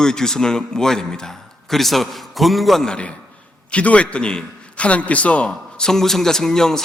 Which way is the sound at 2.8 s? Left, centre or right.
Left.